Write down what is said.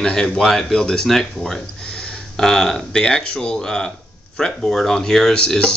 I had Wyatt build this neck for it. The actual fretboard on here is